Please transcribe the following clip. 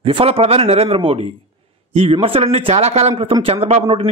విఫల ప్రధాని నరేంద్ర మోడీ. ఈ విమర్శలన్నీ చాలా కాలం క్రితం చంద్రబాబు నోటి.